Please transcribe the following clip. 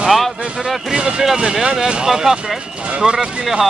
Já, þeir þurfa að þrífa til þarna inni, þannig að þetta er bara táknrænt. Þú verður að skilja það.